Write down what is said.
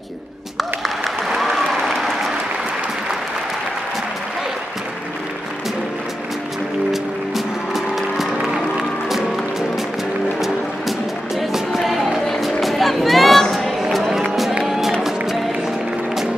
You.